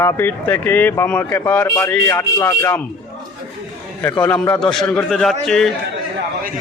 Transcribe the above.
তারাপীঠ থেকে বামাক্ষ্যাপার বাড়ি আটলা গ্রাম। এখন আমরা দর্শন করতে যাচ্ছি।